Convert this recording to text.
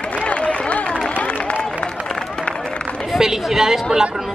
Felicidades por la pronunciación.